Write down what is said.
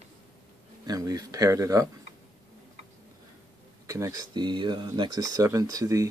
And we've paired it up. Connects the Nexus 7 to the